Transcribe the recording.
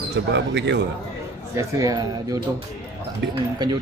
Sebab apa kecewa? Biasa ya, jodoh. Tak, bukan jodoh.